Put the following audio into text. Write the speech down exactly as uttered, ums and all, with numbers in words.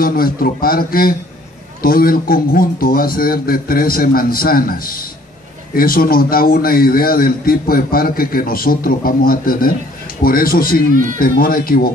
Nuestro parque, todo el conjunto va a ser de trece manzanas. Eso nos da una idea del tipo de parque que nosotros vamos a tener. Por eso, sin temor a equivocarme,